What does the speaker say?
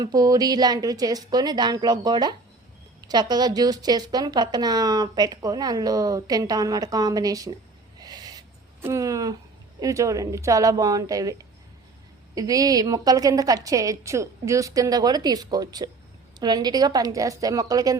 పూరి లాంటివి చేసుకొని దాంట్లో కూడా చక్కగా జ్యూస్ చేసుకొని పక్కన పెట్టుకొని అందులో తింటాం అనమాట కాంబినేషన్. ఇవి చూడండి, చాలా బాగుంటాయి ఇవి. ఇది ముక్కల కింద కట్ చేయొచ్చు, జ్యూస్ కింద కూడా తీసుకోవచ్చు. రెండిటిగా పనిచేస్తాయి. ముక్కల కింద.